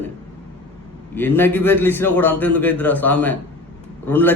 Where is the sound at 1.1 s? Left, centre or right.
Centre.